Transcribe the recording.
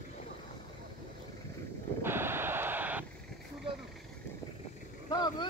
Şurada dur. Tamam.